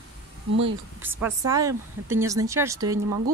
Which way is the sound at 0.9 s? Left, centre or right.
Centre.